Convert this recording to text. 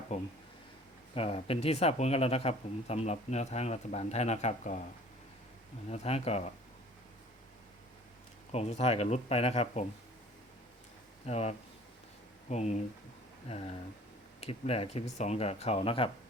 ผม ก็เป็นที่ทราบผลกันแล้วนะครับ ผมสำหรับแนวทางรัฐบาลไทยนะครับ ก็ แนวทางก็ โค้งสุดท้ายก็หลุดไปนะครับ ผม แต่ว่า คง คลิปแรกคลิปที่สองก็เข้านะครับ